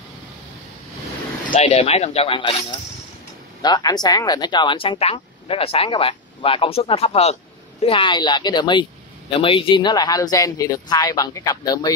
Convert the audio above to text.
Đây đề máy luôn cho các bạn lại lần nữa. Đó, ánh sáng là nó cho ánh sáng trắng rất là sáng các bạn, và công suất nó thấp hơn. Thứ hai là cái đờ mi zin nó là halogen thì được thay bằng cái cặp đờ mi.